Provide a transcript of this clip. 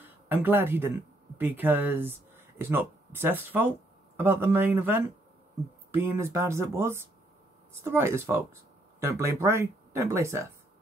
I'm glad he didn't, because it's not Seth's fault about the main event being as bad as it was. It's the writer's fault. Don't blame Bray, don't blame Seth.